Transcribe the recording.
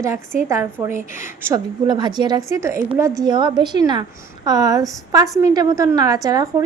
রাখছি, তারপরে সবজিগুলো ভাজিয়ে রাখছি। তো এগুলো দিয়েও বেশি না, 5 মিনিটের মতন নাড়াচাড়া করি।